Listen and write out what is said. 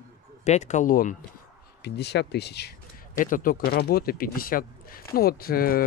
5 колонн, 50 тысяч. Это только работа 50. Ну вот.